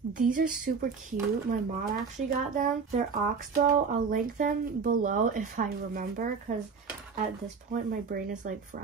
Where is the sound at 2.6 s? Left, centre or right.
Right.